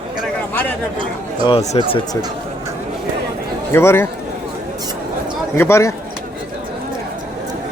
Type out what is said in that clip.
ஓ, சரி சரி சரி. இங்கே பாருங்க, இங்கே பாருங்க.